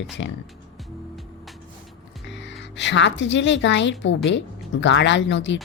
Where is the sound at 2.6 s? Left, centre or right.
Left.